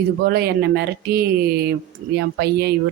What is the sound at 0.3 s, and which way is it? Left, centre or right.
Speech, right.